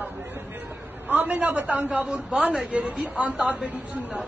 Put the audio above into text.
Ամենավտանգավոր բանը երևի անտարբերությունն է։